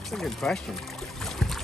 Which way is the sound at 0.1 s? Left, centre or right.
Centre.